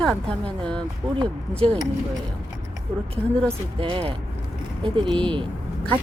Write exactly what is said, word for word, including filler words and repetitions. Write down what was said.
안 타면은 뿌리에 문제가 있는 거예요. 이렇게 흔들었을 때 애들이.